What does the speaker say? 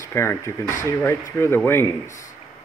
Transparent, you can see right through the wings.